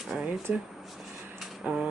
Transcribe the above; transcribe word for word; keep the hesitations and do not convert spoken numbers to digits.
Right. Um,